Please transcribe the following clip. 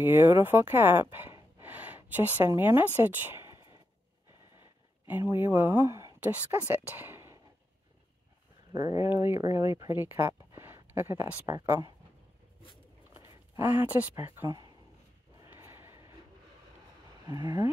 Beautiful cup. Just send me a message and we will discuss it. Really, really pretty cup. Look at that sparkle. That's a sparkle. All right.